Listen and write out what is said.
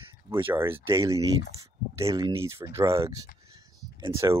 which are his daily needs for drugs. And so